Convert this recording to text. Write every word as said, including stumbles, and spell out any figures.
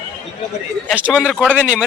ಎಷ್ಟು ಬಂದ್ರೆ ಕೊಡದೆ ನೀ?